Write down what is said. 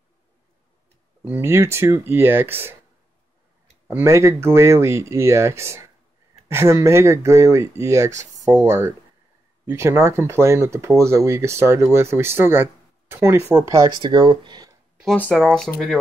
Mewtwo EX, a Mega Glalie EX, and a Mega Glalie EX Full Art. You cannot complain with the pulls that we started with. We still got 24 packs to go, plus that awesome video.